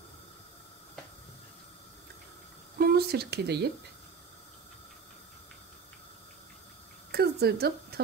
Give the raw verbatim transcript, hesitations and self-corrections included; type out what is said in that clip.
Ununu sirkeleyip kızdırdım.